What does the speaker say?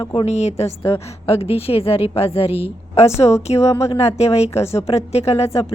कोणी येत असतं, अगदी शेजारी पाजारी असो किंवा मग नातेवाईक असो, प्रत्येकालाच आपलं.